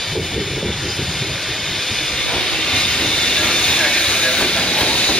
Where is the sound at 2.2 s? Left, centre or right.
Centre.